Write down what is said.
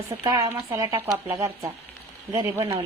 असं काळा मसाला टाकू आपला घरचा, घरी बनवला.